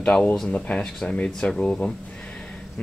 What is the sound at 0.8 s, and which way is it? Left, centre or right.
Speech, centre.